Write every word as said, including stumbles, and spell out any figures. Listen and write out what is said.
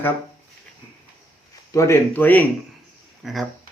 ครับ ตัวเด่นตัวยิ่ง นะครับ